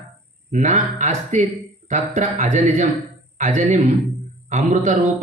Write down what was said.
నా అస్తి తత్ర అజనిం అమృతరూప.